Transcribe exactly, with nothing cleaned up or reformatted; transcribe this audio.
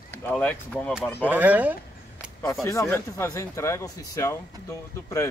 Alex Bomba Barbosa, É. para finalmente fazer a entrega oficial do, do prêmio.